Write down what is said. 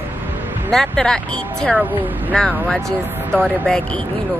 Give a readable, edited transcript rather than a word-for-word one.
Not that I eat terrible now. I just started back eating, you know,